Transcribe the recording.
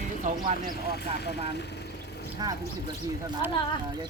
2 วันเนี่ยออกอากาศประมาณ 5 ถึง 10 นาทีเท่านั้น อ๋อเหรอ ยาย